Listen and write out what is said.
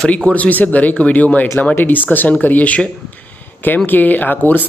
Free course વિશે દરેક વિડીયોમાં એટલા માટે ડિસ્કશન કરીએ છીએ, કેમ કે આ કોર્સ.